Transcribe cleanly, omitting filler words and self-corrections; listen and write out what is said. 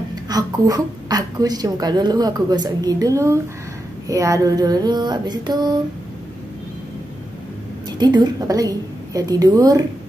Aku cuci muka dulu, aku gosok gigi dulu ya, dulu dulu dulu. Habis itu ya tidur, apalagi ya tidur.